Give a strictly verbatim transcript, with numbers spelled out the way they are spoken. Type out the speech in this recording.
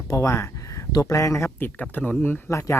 เพราะว่าตัวแปลงนะครับติดกับถนนลาดยาง